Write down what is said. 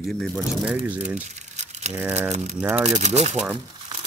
Give me a bunch of magazines, and now I got the bill for them.